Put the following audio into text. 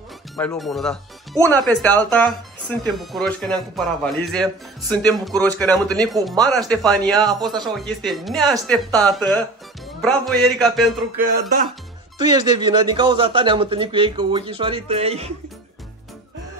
Mai luăm unul, da. Una peste alta, suntem bucuroși că ne-am cumpărat valize, suntem bucuroși că ne-am întâlnit cu Mara Ștefania, a fost așa o chestie neașteptată. Bravo, Erika, pentru că, da, tu ești de vină, din cauza ta ne-am întâlnit cu ei, cu ochișorii tăi.